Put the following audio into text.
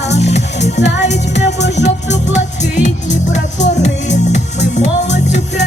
Літають в небо жовто-блакитні прапори. Ми молодь України.